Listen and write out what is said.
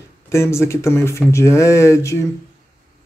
Temos aqui também o Find Ed.